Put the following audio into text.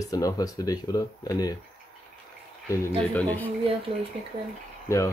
Ist dann auch was für dich, oder? Ja, nee. Nee, nee, nee, doch nicht. Dafür brauchen wir, glaube ich, eine Quelle. Ja.